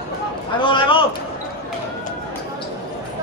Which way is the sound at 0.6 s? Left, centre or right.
Centre.